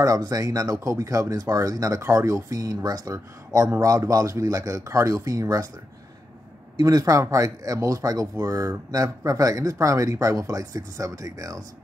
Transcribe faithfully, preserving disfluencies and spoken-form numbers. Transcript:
Off saying he's not no Colby Covington as far as he's not a cardio fiend wrestler, or Merab Dvalishvili like a cardio fiend wrestler. Even his prime, probably at most probably go for, now, matter of fact, in this prime, he probably went for like six or seven takedowns.